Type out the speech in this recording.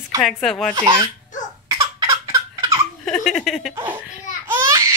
Cracks up watching her.